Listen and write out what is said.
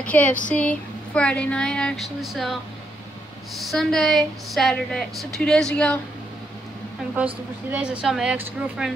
KFC Friday night, actually. So Sunday, Saturday, so 2 days ago, I'm posted for 2 days. I saw my ex-girlfriend.